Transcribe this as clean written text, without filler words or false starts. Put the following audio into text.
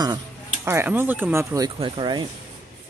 All right, I'm gonna look them up really quick, all right?